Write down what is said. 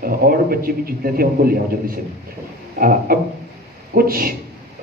और बच्चे भी जितने थे उनको ले आओ जल्दी से। अब कुछ।